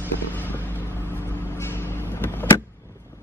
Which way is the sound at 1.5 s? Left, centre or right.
Left.